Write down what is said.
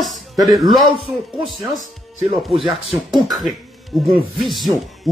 Tande, lè w se yon konsyans, se lè w poze aksyon konkrè, ou gen yon vizyon.